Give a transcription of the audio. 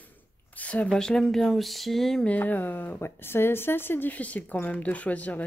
Ça va, je l'aime bien aussi, mais ouais, c'est assez difficile quand même de choisir la